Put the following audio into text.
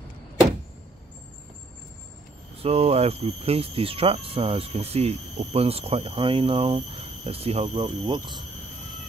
So I've replaced the struts. As you can see, it opens quite high now. Let's see how well it works.